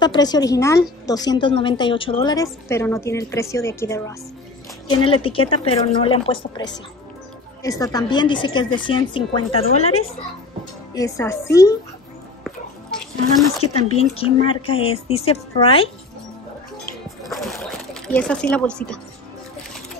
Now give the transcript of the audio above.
Precio original, $298, pero no tiene el precio de aquí de Ross. Tiene la etiqueta, pero no le han puesto precio. Esta también dice que es de $150. Es así. Nada más que también, ¿qué marca es? Dice Fry. Y es así la bolsita.